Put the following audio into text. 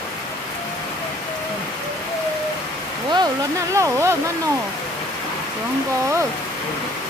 Wow, los nag loj mas no. Suav nkaus.